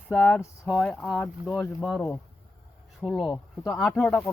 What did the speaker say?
4, 6, 8, 10, 12, 16, 17, 18টা।